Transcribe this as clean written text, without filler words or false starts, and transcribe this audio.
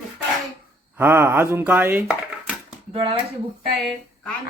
हा, अजून काय आहे? डोळावाशी भुकटा आहे.